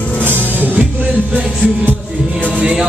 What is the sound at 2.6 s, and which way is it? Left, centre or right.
Music, right.